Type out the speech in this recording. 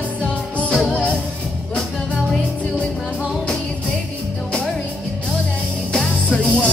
Say what? What club I went to with my homies, baby, don't worry, you know that you got me. Say what?